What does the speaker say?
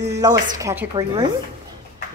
Lowest category room.